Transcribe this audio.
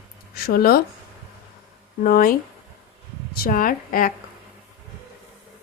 16 9 4 1।